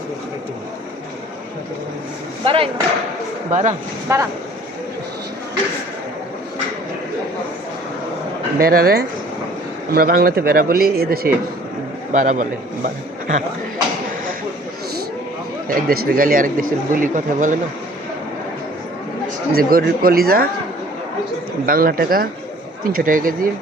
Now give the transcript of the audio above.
বারা। বেড়ারে আমরা বাংলাতে বেড়া বলি, এদেশে বাড়া বলে। বাড়া। এক দেশের গালি আরেক দেশের বুলি, কথা বলে না যে গরুর কলিজা বাংলা টাকা 300 টাকা কেজি।